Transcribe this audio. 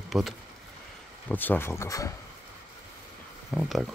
Под Саффолков. Вот так.